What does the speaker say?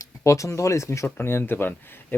পছন্দ হলে স্ক্রিনশটটা নিয়ে নিতে পারেন।